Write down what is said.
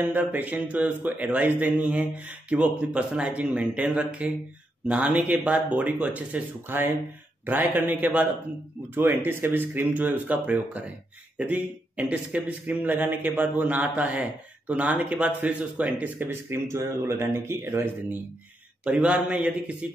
अंदर पेशेंट जो है उसको एडवाइस देनी है कि वो अपनी personal hygiene maintain रखे, नहाने के बाद बॉडी को अच्छे से सुखाए, ड्राई करने के बाद जो एंटीस्केबिस क्रीम जो है उसका प्रयोग करें। यदि एंटीस्केबिस क्रीम लगाने के बाद वो नहाता है तो नहाने के बाद फिर से उसको एंटीस्केबिस क्रीम जो है वो लगाने की एडवाइस देनी है। परिवार में यदि किसी